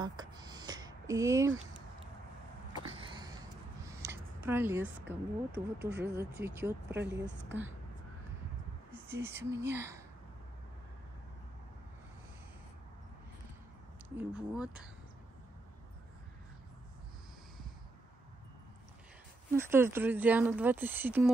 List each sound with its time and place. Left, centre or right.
0.0 s a sound: centre
3.8 s a sound: centre
5.0 s speech: right
6.4 s speech: centre
7.2 s a woman's voice: right
9.0 s speech: centre
14.1 s speech: centre
19.5 s speech: centre